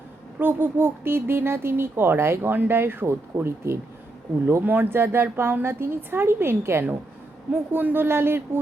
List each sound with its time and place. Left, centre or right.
0.3 s speech: right
4.6 s a woman's voice: right
7.5 s speech: right